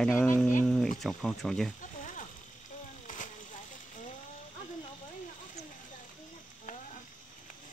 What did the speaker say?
Ib tsoom phooj tsoom ywg.